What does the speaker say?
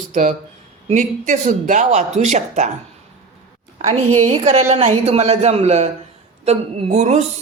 पुस्तक नित्यसुद्धा वाचू शकता. आणि हेही करायला नाही तुम्हाला जमलं तर गुरु.